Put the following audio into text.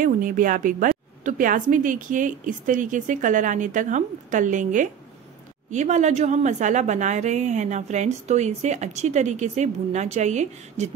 उन्हें भी आप एक बार। तो प्याज में देखिए इस तरीके से कलर आने तक हम तल लेंगे। ये वाला जो हम मसाला बना रहे हैं ना फ्रेंड्स, तो इसे अच्छी तरीके से भूनना चाहिए। जितना।